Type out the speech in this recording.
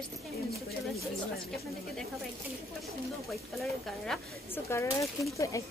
চলে আসছি। আজকে আপনাদেরকে দেখাবো একদম একটা সুন্দর হোয়াইট কালারের গারারা। সো গারারা কিন্তু।